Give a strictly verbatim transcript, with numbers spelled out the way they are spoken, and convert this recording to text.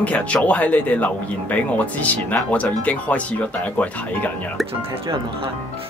咁其實早喺你哋留言俾我之前呢，我就已經開始咗第一季睇緊嘅啦。仲踢咗人落坑。